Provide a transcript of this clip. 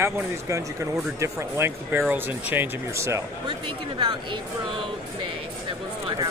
Have one of these guns, you can order different length barrels and change them yourself. We're thinking about April, May that we'll start.